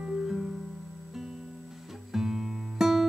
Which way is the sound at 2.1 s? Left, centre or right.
Centre.